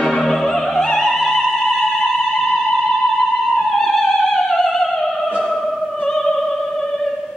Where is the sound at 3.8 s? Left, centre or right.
Centre.